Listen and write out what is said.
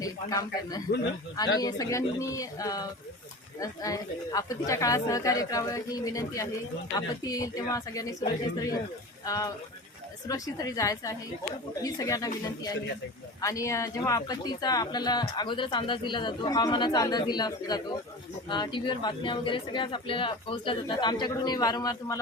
काम करणं आणि सगळ्यांनी आपत्तीच्या काळात सहकार्य करावं ही विनंती आहे. आपत्ती येईल तेव्हा सगळ्यांनी सुरक्षित स्थळी जायचं आहे ही सगळ्यांना विनंती आहे. आणि जेव्हा आपत्तीचा आपल्याला अगोदरच अंदाज दिला जातो, हवामानाचा अंदाज दिला जातो, टीव्हीवर बातम्या वगैरे सगळ्याच आपल्याला पोहोचल्या जातात. आमच्याकडूनही वारंवार तुम्हाला.